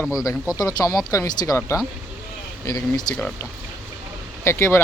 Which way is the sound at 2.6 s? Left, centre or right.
Left.